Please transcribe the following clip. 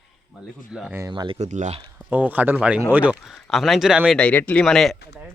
মালিকুদলা। মালিকুদলা। ও খাটল ফাড়ি ওই তো আপনার আমি ডাইরেক্টলি মানে।